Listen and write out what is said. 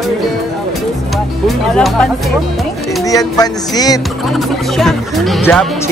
Walang pansit. Hindi yan pansit. Pansit siya. Japchae.